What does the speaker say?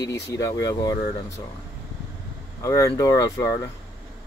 EDC that we have ordered and so on. We're in Doral, Florida.